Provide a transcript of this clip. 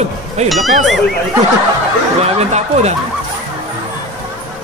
Ay, lakas. Grabe ang tapon ah.